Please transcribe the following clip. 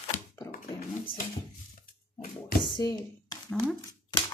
Problemuțe, oboseli, nu?